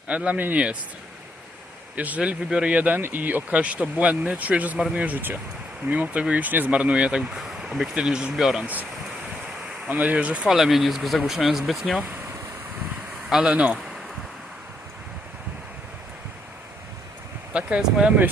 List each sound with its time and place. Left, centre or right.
0.1 s speech: centre
2.0 s speech: centre
8.6 s speech: centre
9.9 s speech: centre
13.3 s speech: centre
17.5 s speech: centre